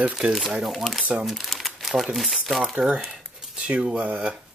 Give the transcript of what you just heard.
Because I don't want some fucking stalker to